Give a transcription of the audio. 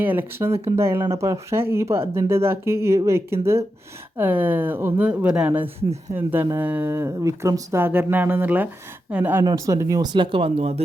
Election നിൽക്കുന്നത് അയാളാണ്. പക്ഷേ ഈ ഇതിന്റെ ഇതാക്കി വയ്ക്കുന്നത് ഒന്ന് ഇവനാണ്, എന്താണ് വിക്രം സുധാകരനാണെന്നുള്ള അനൗൺസ്മെൻറ്റ് ന്യൂസിലൊക്കെ വന്നു. അത്.